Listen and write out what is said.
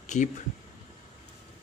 Keep.